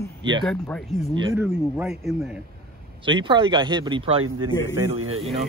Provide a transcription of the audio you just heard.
Yeah. Dead right. He's literally right in there. So he probably got hit, but he probably didn't get fatally hit, you know?